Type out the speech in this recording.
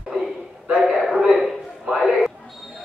4ได้แก่ผู้เล่นหมายเลข